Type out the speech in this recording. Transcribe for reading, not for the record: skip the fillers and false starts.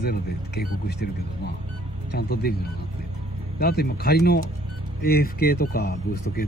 で警告してるけど、まあ、ちゃんと出るようになって。で、あと今仮の AF 系とかブースト系。